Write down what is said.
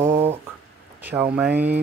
Pork, chow mein.